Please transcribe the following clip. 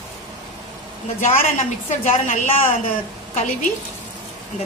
இந்த ஜாரை நான் மிக்சர் ஜாரை நல்லா அந்த கழுவி அந்த